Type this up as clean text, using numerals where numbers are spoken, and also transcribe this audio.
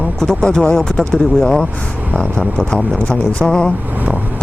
구독과 좋아요 부탁드리고요. 저는 또 다음 영상에서 또.